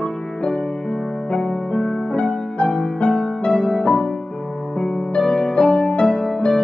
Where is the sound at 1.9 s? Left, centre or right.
Left.